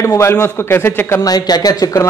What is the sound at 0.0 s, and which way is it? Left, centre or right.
A man's voice, left.